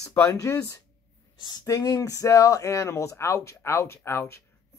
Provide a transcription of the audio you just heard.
Sponges, stinging cell animals, ouch, ouch, ouch.